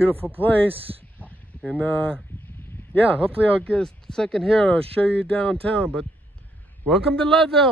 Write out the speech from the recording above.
Beautiful place. And yeah, hopefully I'll get a second here and I'll show you downtown, but welcome to Leadville.